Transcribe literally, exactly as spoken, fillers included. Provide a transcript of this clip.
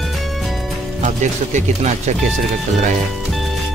आप देख सकते हैं कितना अच्छा केसर का कलर आया है।